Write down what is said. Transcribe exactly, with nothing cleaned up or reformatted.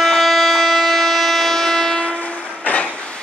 (no speech)